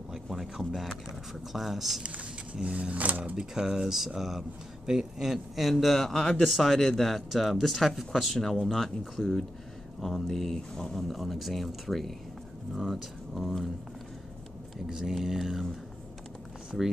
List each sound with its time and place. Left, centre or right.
0.1 s a sound: centre
0.7 s speech: centre
1.3 s speech: centre
2.0 s speech: right
3.3 s speech: centre
6.4 s speech: centre
14.9 s speech: centre